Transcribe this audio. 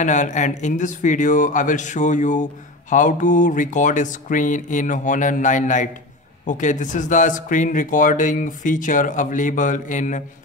And in this video I will show you how to record a screen in Honor 9 Lite. Okay, this is the screen recording feature available in